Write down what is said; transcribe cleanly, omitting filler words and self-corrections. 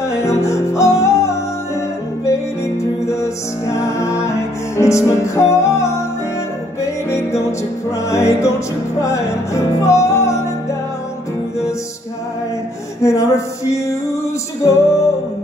I'm falling, baby, through the sky. It's my calling, baby, don't you cry, don't you cry. I'm falling down through the sky, and I refuse to go.